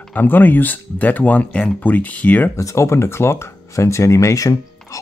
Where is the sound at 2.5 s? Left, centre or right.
Left.